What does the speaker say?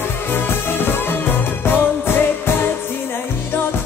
언제까지나 이렇게.